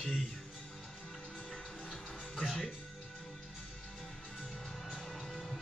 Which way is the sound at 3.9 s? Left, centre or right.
Centre.